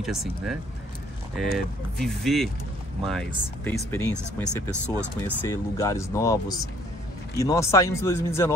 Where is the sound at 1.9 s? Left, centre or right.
Centre.